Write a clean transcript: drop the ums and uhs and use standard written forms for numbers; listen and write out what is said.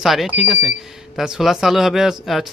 4-এ, ঠিক আছে। তা সোলার চালু হবে।